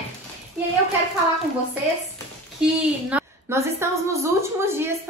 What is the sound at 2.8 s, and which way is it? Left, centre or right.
A woman's voice, centre.